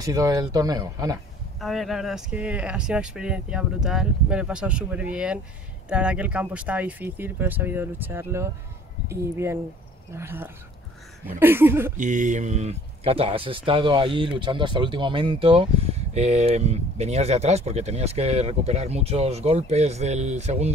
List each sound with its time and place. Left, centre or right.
0.0 s speech: centre
1.6 s speech: centre
12.0 s speech: right